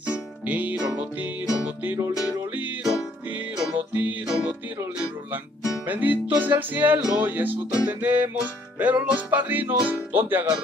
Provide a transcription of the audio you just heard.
Tiro, lo tiro, lo tiro, liro, liro, tiro, lo tiro, lo tiro, liro, lan. Bendito sea el cielo y eso te tenemos, pero los padrinos, ¿dónde agarramos?